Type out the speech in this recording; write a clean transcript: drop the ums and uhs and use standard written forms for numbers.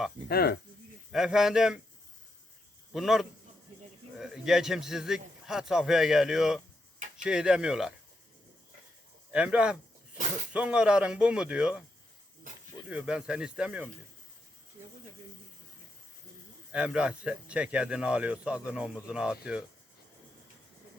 He. Efendim bunlar geçimsizlik had safhaya geliyor. Şey demiyorlar. Emrah son kararın bu mu diyor. Bu diyor, ben seni istemiyorum diyor. Emrah ceketini alıyor, sazını omuzuna atıyor.